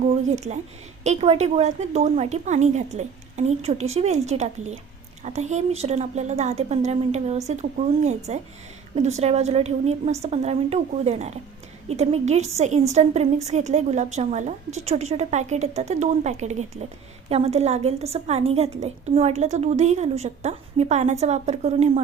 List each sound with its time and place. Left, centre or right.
0.3 s a woman's voice: right